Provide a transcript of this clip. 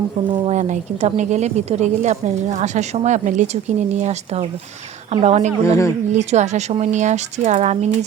কোনো নাই, কিন্তু আপনি গেলে ভিতরে গেলে আপনার আসার সময় আপনার লিচু কিনে নিয়ে আসতে হবে। আমরা অনেকগুলো লিচু আসার সময় নিয়ে আসছি, আর আমি নিজে।